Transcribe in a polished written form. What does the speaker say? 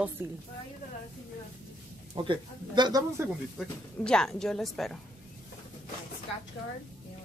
Dócil. Ok, dame un segundito. Ya, yo lo espero. Scotchgard.